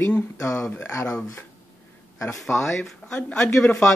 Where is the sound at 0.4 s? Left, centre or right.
Left.